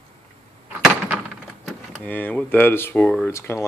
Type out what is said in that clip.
And what that is for, it's kind of